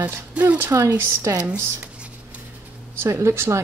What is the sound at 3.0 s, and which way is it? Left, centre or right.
Speech, right.